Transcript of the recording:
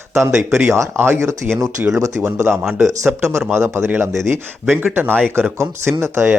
தந்தை பெரியார் 1879ஆம் ஆண்டு செப்டம்பர் மாதம் 17ஆம் தேதி வெங்கட நாயக்கருக்கும் சின்ன